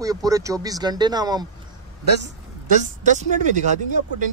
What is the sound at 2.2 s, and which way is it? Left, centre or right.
A woman's voice, right.